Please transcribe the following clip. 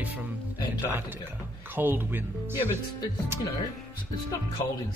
From Antarctica. Cold winds. Yeah, but it's you know, it's not cold in